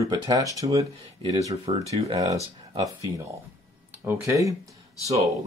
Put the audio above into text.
Attached to it, it is referred to as a phenol. Okay, so